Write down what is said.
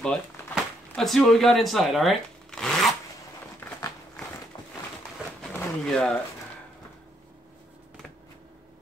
But let's see what we got inside, all right? What we got?